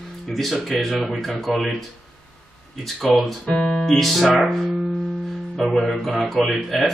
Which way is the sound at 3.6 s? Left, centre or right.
Centre.